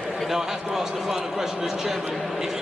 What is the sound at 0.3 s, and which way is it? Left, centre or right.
A man's voice, centre.